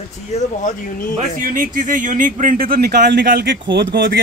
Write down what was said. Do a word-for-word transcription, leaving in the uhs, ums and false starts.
चीजें तो बहुत यूनिक है। बस यूनिक चीजें, यूनिक प्रिंट है तो निकाल निकाल के खोद खोद के।